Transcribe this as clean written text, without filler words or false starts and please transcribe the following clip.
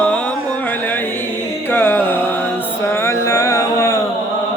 আলাইকা সালাওয়াত।